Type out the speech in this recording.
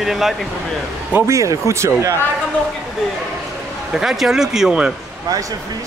In Lightning proberen. Proberen, goed zo. Ja. Ik ga nog een keer proberen. Dat gaat jou lukken, jongen. Maar hij is een vlies.